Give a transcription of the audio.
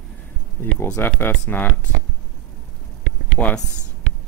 Equals Fs naught plus